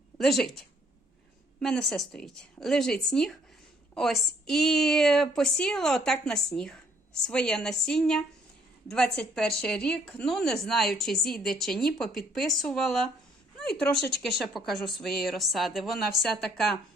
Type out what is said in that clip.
Лежить. У мене все стоїть. Лежить сніг. Ось. І посіяла отак на сніг. Своє насіння. 21 рік. Ну, не знаю, чи зійде, чи ні, попідписувала. Ну і трошечки ще покажу своєї розсади. Вона вся така.